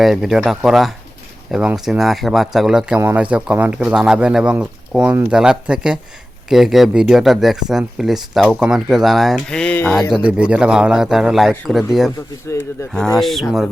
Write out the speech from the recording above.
এই ভিডিওটা করা এবং চীনা হাঁসের বাচ্চাগুলো কেমন হয়েছে কমেন্ট করে জানাবেন এবং কোন জেলার থেকে কে কে ভিডিওটা দেখছেন প্লিজ তাও কমেন্ট করে জানাবেন। আর যদি ভিডিওটা ভালো লাগে তাহলে লাইক করে দিয়েন। হাঁস মুরগি।